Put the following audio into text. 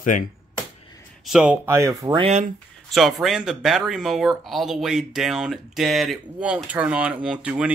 Thing. So I've ran the battery mower all the way down dead. It won't turn on, it won't do anything.